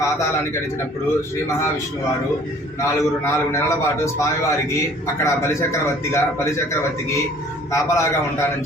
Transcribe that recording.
పాతాళానికి గడిచినప్పుడు శ్రీ మహావిష్ణువు వారు 4 నెలల పాటు స్వామివారికి అక్కడ బలిచక్రవర్తికి కాపలాగా ఉంటానని.